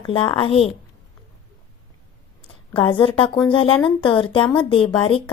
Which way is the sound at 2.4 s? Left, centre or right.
Left.